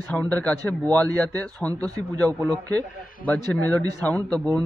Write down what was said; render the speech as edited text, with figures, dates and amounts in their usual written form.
সাউন্ডের কাছে বোয়ালিয়াতে সন্তোষী পূজা উপলক্ষে বাজছে মেলোডি সাউন্ড। তো